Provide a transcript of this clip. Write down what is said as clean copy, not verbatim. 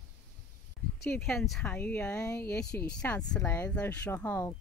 这片茶园，也许下次来的时候。